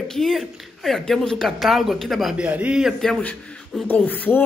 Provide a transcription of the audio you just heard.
Aqui, aí, ó, temos o catálogo aqui da barbearia, temos um conforto.